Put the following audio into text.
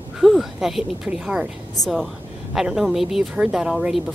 Whew, that hit me pretty hard. So I don't know, maybe you've heard that already before.